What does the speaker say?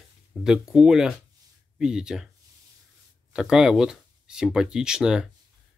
Деколя. Видите? Такая вот симпатичная.